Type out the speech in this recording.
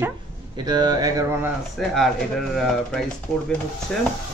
এটা 11 আনা আছে, আর এটার প্রাইস পড়বে হচ্ছে।